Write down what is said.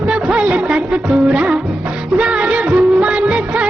भलताच तोरा जार गुमान.